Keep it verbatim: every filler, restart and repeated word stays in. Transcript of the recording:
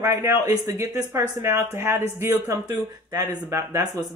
Right now is to get this person out, to have this deal come through. That is about, that's what's